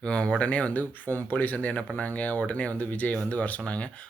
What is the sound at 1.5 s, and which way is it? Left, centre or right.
Speech, left.